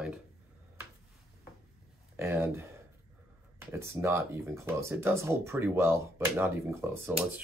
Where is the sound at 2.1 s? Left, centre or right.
Centre.